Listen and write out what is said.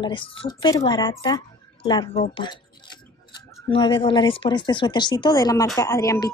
Súper barata la ropa. $9 por este suétercito de la marca Adrian.